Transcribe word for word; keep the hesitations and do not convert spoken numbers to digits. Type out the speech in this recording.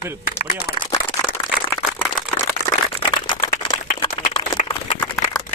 फिर बढ़िया।